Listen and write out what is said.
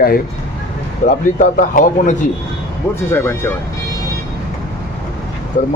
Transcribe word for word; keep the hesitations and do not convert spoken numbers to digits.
आहेत. तर आपली इथं आता हवा कोणाची? बोरसे साहेबांच्या. तर मग.